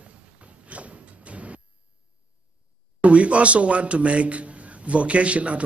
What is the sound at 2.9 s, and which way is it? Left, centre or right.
Speech, right.